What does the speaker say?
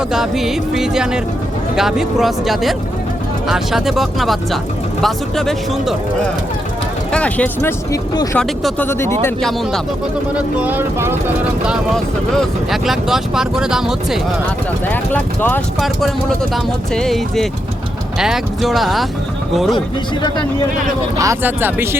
গাভী ফ্রিজিয়ানের গাভী ক্রস জাতের, আর সাথে বকনা বাচ্চা। বাছুরটা বেশ সুন্দর। কাকা, শেষমেশ একটু সঠিক তথ্য যদি দিতেন, কেমন দাম? কত মানে 10, 12, 13 দাম হচ্ছে, বুঝেছো? 1 লাখ 10 পার করে দাম হচ্ছে। আচ্ছা, 1 লাখ 10 পার করে মূলত দাম হচ্ছে এই যে এক জোড়া গরু। আচ্ছা, বেশি।